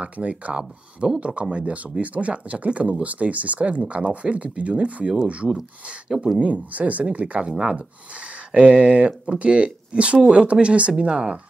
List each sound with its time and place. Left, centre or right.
0.0 s speech: right
6.1 s speech: centre
6.4 s speech: right